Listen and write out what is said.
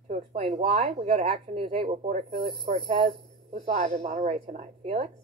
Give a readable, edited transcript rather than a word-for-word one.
To explain why, we go to Action News 8 reporter Felix Cortez, who's live in Monterey tonight. Felix?